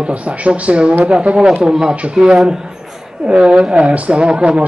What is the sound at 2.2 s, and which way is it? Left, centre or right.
Speech, centre.